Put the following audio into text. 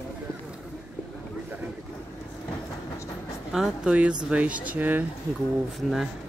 A to jest wejście główne.